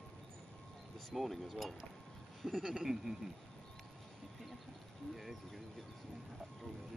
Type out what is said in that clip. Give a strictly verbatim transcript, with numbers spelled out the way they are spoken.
This morning as well. Yeah, if you're going to get this.